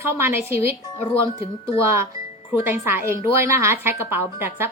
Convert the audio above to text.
เข้ามาในชีวิตรวมถึงตัวครูแตงสาเองด้วยนะคะ ใช้กระเป๋าดักทรัพย์